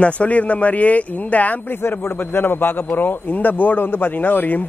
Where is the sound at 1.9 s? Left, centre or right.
Left.